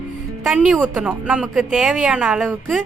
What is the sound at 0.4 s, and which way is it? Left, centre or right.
Speech, centre.